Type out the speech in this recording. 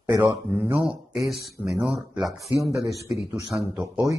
Pero no es menor la acción del Espíritu Santo hoy.